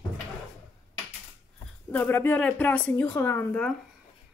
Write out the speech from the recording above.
Dobra, biorę prasę New Hollanda.